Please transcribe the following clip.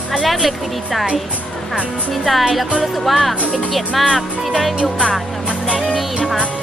อันแรกเลยคือดีใจค่ะ ดีใจแล้วก็รู้สึกว่าเป็นเกียรติมากที่ได้มีโอกาสมาแสดงที่นี่นะคะ